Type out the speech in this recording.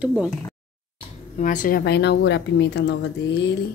Muito bom. O Márcio já vai inaugurar a pimenta nova dele.